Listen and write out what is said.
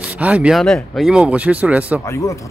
아, 미안해. 이모부가 실수를 했어. 아, 이거는 더.